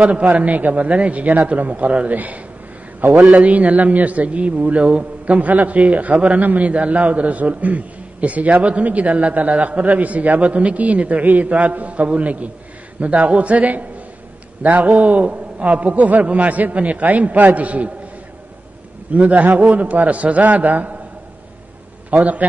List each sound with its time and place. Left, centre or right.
0.0 s a man's voice: right
19.1 s a man's voice: right
22.1 s a man's voice: right